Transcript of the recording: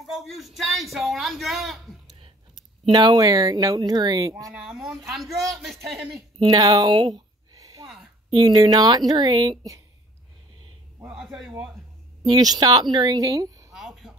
Go use a chainsaw and I'm drunk. No, Eric, don't drink. Why not? I'm drunk, Miss Tammy. No. Why? You do not drink. Well, I tell you what. You stop drinking.